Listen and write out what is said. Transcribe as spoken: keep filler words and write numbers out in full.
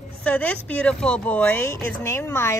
So this beautiful boy is named Milo.